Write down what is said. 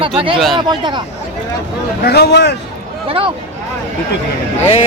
নতুন জোয়ান। দেখাও।